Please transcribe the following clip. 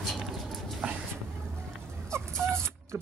Good.